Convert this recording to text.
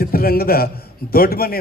ಚಿತ್ರರಂಗದ ದೊಡ್ಡ ಮನೆ.